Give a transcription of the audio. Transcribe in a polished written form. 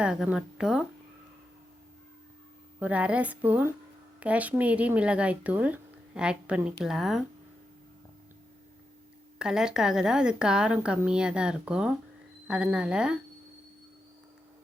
மட்டும் ஒரு அரை ஸ்பூன் காஷ்மீரி மிளகாய்த்தூள் ஆட் பண்ணிக்கலாம். கலருக்காக தான், அது காரம் கம்மியாக தான் இருக்கும். அதனால்.